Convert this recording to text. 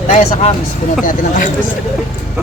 Tayo sa cams. Pinutin natin ang cams.